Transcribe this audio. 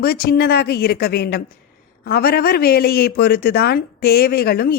சின்னதாக இருக்க வேண்டும். அவரவர் வேலையை பொறுத்துதான் தேவைகளும்.